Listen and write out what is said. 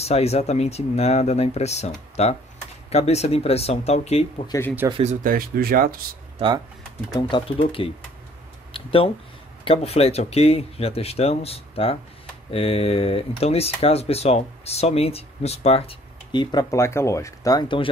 Sai exatamente nada na impressão, tá? Cabeça de impressão tá ok, porque a gente já fez o teste dos jatos, tá? Então tá tudo ok. Então, cabo flat ok, já testamos, tá? Então nesse caso, pessoal, somente nos parte e para a placa lógica, tá? Então já